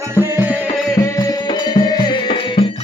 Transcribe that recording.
తల్లి.